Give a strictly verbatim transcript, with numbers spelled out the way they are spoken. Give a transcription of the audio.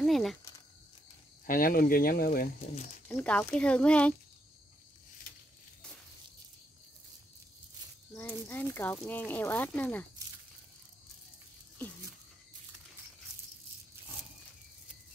Này nè. Hai nhánh bên kia nhánh nữa bạn. Anh cột cái thương quá ha. Đây, em thấy anh cột ngang eo ếch nữa nè.